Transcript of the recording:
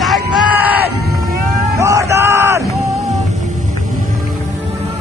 जोरदार।